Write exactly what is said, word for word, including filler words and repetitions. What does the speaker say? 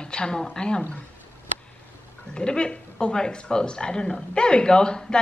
Channel. I am a little bit overexposed. I don't know. There we go. That